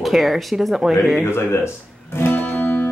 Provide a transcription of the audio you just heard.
Care. She doesn't want to hear. It goes like this.